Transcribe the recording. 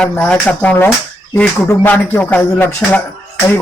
నాయకత్వంలో ఈ కుటుంబానికి ఒక 5 లక్షల.